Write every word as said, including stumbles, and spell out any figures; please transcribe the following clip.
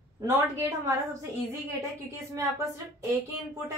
Not gate हमारा सबसे easy gate है क्योंकि इसमें आपका सिर्फ एक ही इनपुट है।